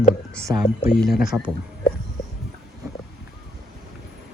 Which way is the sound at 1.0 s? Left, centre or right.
Centre.